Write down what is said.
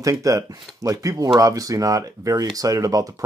Think that, like, people were obviously not very excited about the